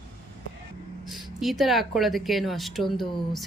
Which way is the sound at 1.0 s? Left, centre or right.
Centre.